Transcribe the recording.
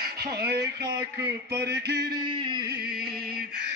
हाय खाक पर गिरी।